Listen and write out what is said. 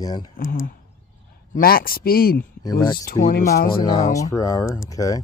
Again. Max speed was 20 miles an hour. Per hour, okay.